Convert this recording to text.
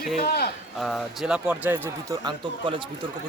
জেলা পর্যায়ে যে আন্তঃ কলেজ বিতর্ক।